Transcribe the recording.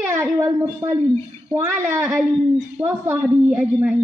Wal mursalin wa ala alihi wa sahbihi ajma'in.